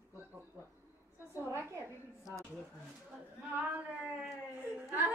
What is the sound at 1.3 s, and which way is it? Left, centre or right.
Speech, right.